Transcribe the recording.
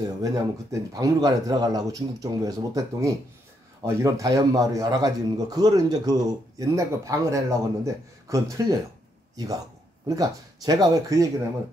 왜냐하면 그때 이제 박물관에 들어가려고 중국 정부에서 모택동이 이런 다연마루 여러 가지 있는 거 그거를 이제 그 옛날 거 방을 하려고 했는데 그건 틀려요. 이거하고. 그러니까 제가 왜 그 얘기를 하면.